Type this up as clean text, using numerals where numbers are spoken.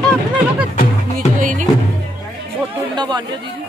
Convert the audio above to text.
नीचे गई नहीं, बहुत ठंडा पानी है दीदी।